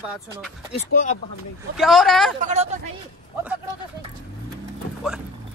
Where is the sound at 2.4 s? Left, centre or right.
Right.